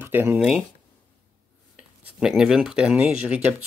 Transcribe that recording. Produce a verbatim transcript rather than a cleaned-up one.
Pour terminer. McNiven pour terminer. J'ai récapitulé.